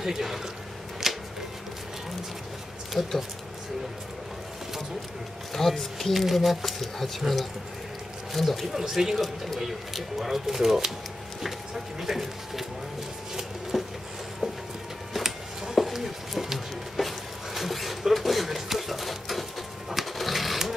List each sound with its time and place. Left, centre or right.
0.0 s speech: centre
1.0 s a sound: centre
3.0 s speech: centre
5.5 s speech: centre
13.4 s a sound: centre
15.1 s music: centre
16.5 s music: centre
17.6 s a sound: centre
20.2 s sewing machine: centre